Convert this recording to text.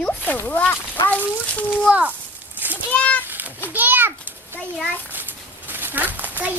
Vú sữa, vú sữa. Đi kia, đi kia. Cái gì đây? Hả? Cái gì?